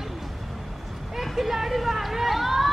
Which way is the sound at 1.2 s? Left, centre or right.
Centre.